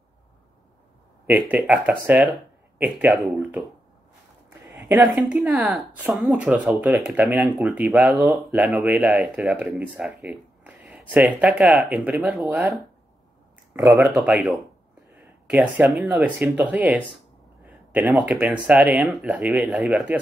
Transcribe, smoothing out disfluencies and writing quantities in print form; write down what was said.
Hasta ser este adulto. En Argentina son muchos los autores que también han cultivado la novela de aprendizaje. Se destaca en primer lugar Roberto Payró, que hacia 1910, tenemos que pensar en las divertidas